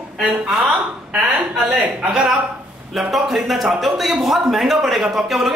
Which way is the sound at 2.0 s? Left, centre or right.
Right.